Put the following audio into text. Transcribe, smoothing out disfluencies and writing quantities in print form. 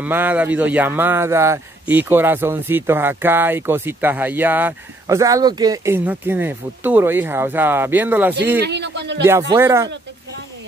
Videollamada y corazoncitos acá y cositas allá. O sea, algo que no tiene futuro, hija. O sea, viéndolo así de afuera.